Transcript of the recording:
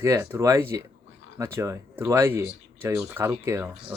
어떻게 들어와야지. 맞죠? 들어와야지. 제가 이거 가둘게요.